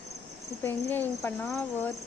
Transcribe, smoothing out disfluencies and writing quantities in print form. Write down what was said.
இப்போ இன்ஜினியரிங் பண்ணால் வேர்த்.